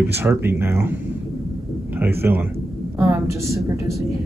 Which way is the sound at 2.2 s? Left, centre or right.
Centre.